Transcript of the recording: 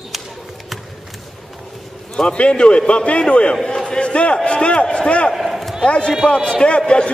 Bump into it, bump into him. Step, step, step. As you bump, step, got your